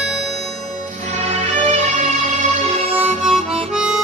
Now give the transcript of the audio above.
(no speech)